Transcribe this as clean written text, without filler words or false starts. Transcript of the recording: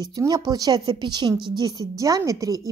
У меня получается печеньки 10 в диаметре и